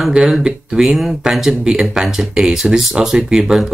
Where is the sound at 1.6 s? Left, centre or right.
Centre.